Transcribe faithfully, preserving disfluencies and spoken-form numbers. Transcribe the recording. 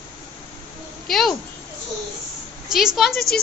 क्यों चीज, कौन सी चीज?